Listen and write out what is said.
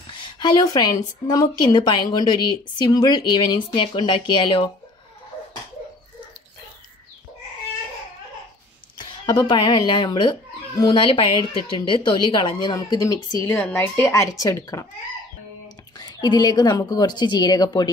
Hello friends, നമുക്കിന്ന് പഴം കൊണ്ടൊരു simple evening snack ഉണ്ടാക്കിയാലോ? അപ്പോൾ പഴമെല്ലാം നമ്മൾ 3-4 പഴം എടുത്തിട്ടുണ്ട്. തൊലി കളഞ്ഞ് നമുക്കിത് മിക്സിയിൽ നന്നായിട്ട് അരച്ചെടുക്കണം. ഇതിലേക്ക് നമുക്ക് കുറച്ച് ജീരകപ്പൊടി,